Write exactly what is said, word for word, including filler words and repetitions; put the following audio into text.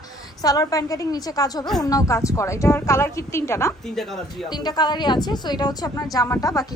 Salwar pant cutting, নিচে কাজ হবে, অন্যও কাজ করা। এটার কালার কি তিনটা না? তিনটা কালার জি আপু। তিনটা কালারই আছে। সো এটা হচ্ছে আপনার জামাটা, বাকি।